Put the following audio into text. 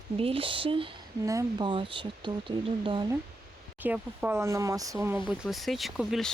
Більше не бачу. Тут йду далі. Я попала на масову, мабуть, лисичку. Більше.